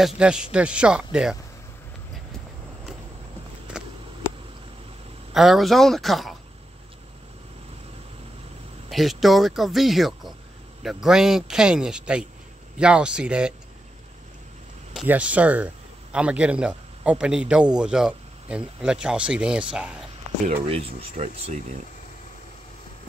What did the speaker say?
That's sharp there. Arizona car. Historical vehicle. The Grand Canyon State. Y'all see that? Yes, sir. I'm going to get them to open these doors up and let y'all see the inside. The original straight seat in it.